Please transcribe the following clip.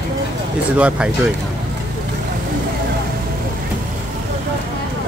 一直都在排队。